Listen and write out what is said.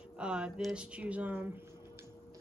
This, choose them.